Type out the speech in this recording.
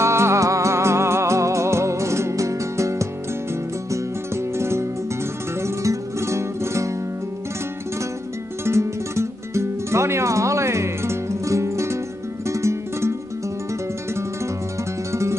Antonio, ole.